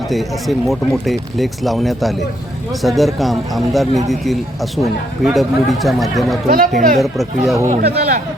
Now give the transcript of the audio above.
असे मोठमोठे फ्लेक्स लावण्यात आले. सदर काम आमदार निधीतील असून PWDच्या माध्यमातून टेंडर प्रक्रिया होऊन.